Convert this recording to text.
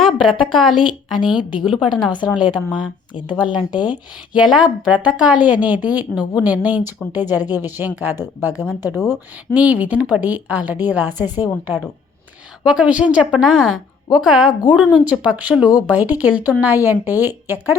బ్రతకాలి అని దిగులు పడనవసరం లేదమ్మా. ఎందువల్లంటే ఎలా బ్రతకాలి అనేది నువ్వు నిర్ణయించుకుంటే జరిగే విషయం కాదు. భగవంతుడు నీ విధిని పడి ఆల్రెడీ రాసేసే ఉంటాడు. ఒక విషయం చెప్పనా, ఒక గూడు నుంచి పక్షులు బయటికి వెళ్తున్నాయి అంటే ఎక్కడ